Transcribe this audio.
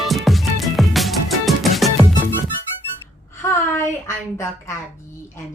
Hi, I'm Doc Abby, and